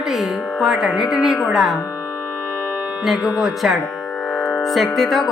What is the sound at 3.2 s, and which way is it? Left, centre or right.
Speech, left.